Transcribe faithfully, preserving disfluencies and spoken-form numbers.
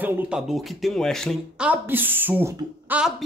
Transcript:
É um lutador que tem um wrestling absurdo, absurdo.